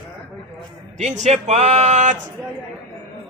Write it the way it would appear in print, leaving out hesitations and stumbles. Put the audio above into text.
305.